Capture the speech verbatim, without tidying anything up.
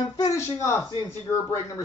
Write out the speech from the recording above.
And finishing off C N C Group break number